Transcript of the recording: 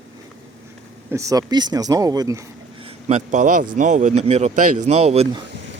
Ось ця пісня знову видно. Медпалац знову видно, Міротель знову видно.